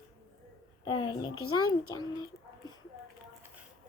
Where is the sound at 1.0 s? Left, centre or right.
Centre.